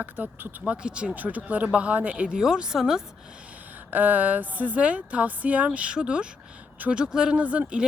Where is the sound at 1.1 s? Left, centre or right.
Right.